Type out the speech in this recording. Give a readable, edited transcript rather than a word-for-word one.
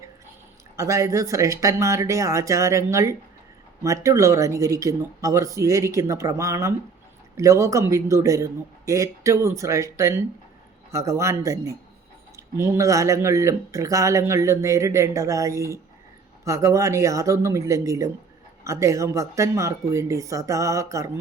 അതായത് ശ്രേഷ്ഠന്മാരുടെ ആചാരങ്ങൾ മറ്റുള്ളവർ അനുകരിക്കുന്നു. അവർ സ്വീകരിക്കുന്ന പ്രമാണം ലോകം പിന്തുടരുന്നു. ഏറ്റവും ശ്രേഷ്ഠൻ ഭഗവാൻ തന്നെ. മൂന്ന് കാലങ്ങളിലും ത്രികാലങ്ങളിലും നേരിടേണ്ടതായി ഭഗവാന് യാതൊന്നുമില്ലെങ്കിലും അദ്ദേഹം ഭക്തന്മാർക്കു വേണ്ടി സദാ കർമ്മ.